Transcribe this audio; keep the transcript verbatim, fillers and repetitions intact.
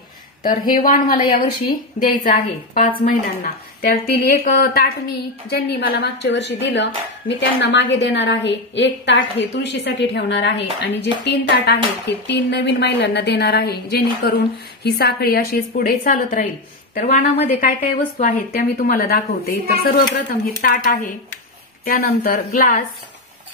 तर हे वाण मला यावर्षी द्यायचं आहे पाच महिलांना. त्यातील एक ताट मी ज्यांनी मला मागच्या वर्षी दिलं मी त्यांना मागे देणार आहे. एक ताट हे तुळशीसाठी ठेवणार आहे आणि जे तीन ताट आहेत ते तीन नवीन महिलांना देणार आहे, जेणेकरून ही साखळी अशीच पुढे चालत राहील. तर वाणामध्ये काय काय वस्तू आहेत त्या मी तुम्हाला दाखवते. तर सर्वप्रथम हे ताट आहे, त्यानंतर ग्लास.